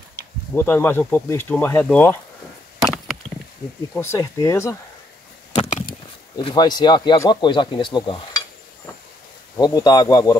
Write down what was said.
Botando mais um pouco de estrume ao redor. E com certeza ele vai ser aqui alguma coisa aqui nesse lugar. Vou botar água agora.